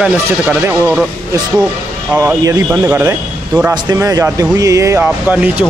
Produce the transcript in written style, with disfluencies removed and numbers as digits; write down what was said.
निश्चित कर दें और इसको यदि बंद कर दें तो रास्ते में जाते हुए ये आपका नीचे।